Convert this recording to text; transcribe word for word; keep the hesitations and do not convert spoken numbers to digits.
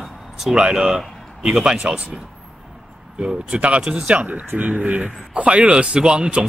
出来了一个半小时，就就大概就是这样子，就是快乐的时光总。